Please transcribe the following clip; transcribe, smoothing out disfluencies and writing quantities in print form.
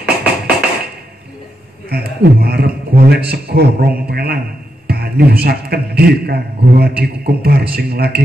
Aku arep golek sego rong pelang, banyu sak kendi kanggo adhiku kembar sing lagi.